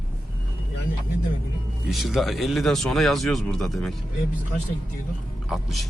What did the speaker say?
Yani ne demek öyle? Yeşilde 50'den sonra yazıyoruz burada demek. Biz kaçta gidiyorduk? 62.